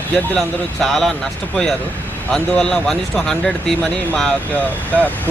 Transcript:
అభ్యర్థులందరూ చాలా నష్టపోయారు. అందువలన 1:100 తీయమని మా యొక్క.